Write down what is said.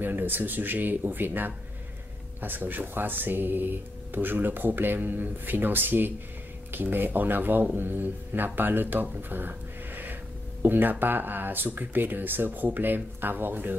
De ce sujet au Vietnam, parce que je crois que c'est toujours le problème financier qui met en avant, on n'a pas le temps, enfin, on n'a pas à s'occuper de ce problème avant de.